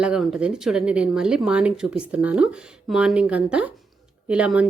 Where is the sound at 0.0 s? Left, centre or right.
Centre.